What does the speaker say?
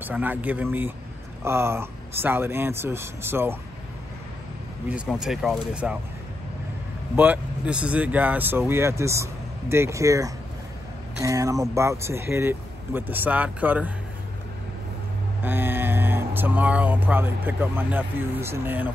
Are not giving me solid answers. So we just gonna take all of this out. But this is it, guys. So we at this daycare and I'm about to hit it with the sod cutter. And tomorrow I'll probably pick up my nephews, and then of